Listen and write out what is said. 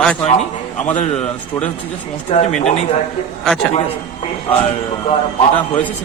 হয়নি। আমাদের স্টোরে হচ্ছে যে সমস্ত কিছু মেনটেনেই থাকে। আচ্ছা। ঠিক আছে। আর যেটা হয়েছে।